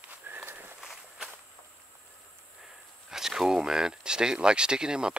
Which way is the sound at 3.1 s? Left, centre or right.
Centre.